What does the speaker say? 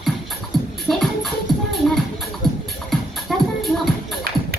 先発ピッチャーは高野。